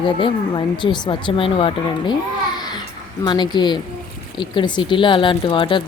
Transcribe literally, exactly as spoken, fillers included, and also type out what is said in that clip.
అదే మంచి స్వచ్ఛమైన వాటర్ అండి. మనకి ఇక్కడ సిటీలో అలాంటి వాటర్.